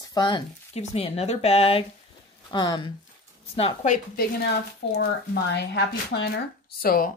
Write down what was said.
Fun. Gives me another bag. It's not quite big enough for my Happy Planner, so